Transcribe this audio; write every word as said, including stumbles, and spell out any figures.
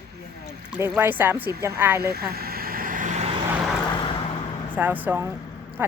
เด็กวัยสามสิบยังอายเลยค่ะ สาวสองพัน